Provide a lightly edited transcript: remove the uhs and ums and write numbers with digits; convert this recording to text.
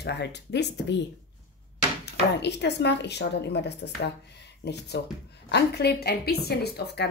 Halt wisst, wie lang ich das mache. Ich schaue dann immer, dass das da nicht so anklebt. Ein bisschen ist oft ganz